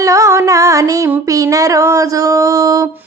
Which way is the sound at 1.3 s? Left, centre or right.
Right.